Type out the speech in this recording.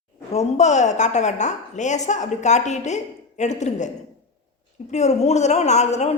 ரொம்ப காட்ட வேண்டாம், லேசாக அப்படி காட்டிட்டு எடுத்துருங்க. இப்படி ஒரு 3 தடவை 4 தடவை.